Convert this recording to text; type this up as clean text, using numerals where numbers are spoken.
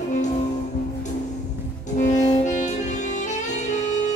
(no speech)